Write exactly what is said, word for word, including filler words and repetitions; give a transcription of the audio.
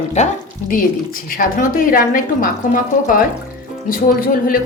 দিয়ে দিচ্ছি। সাধারণত এই রান্না একটু মাখো মাখো হয়, ঝোল ঝোল হলে।